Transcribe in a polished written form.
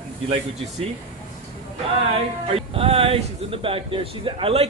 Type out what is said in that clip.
You like what you see? Hi. Hi. She's in the back there. I like.